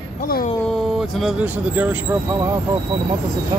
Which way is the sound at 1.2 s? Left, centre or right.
Centre.